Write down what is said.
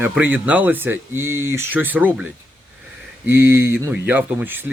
Приєдналися і щось роблять. І, ну, я в тому числі.